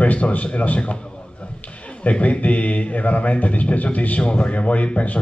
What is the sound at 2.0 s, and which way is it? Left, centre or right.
Speech, left.